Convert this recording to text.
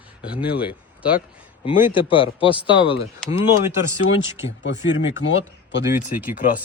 Гнили. Так? Ми тепер поставили нові торсіончики по фірмі Кнот. Подивіться, які краси.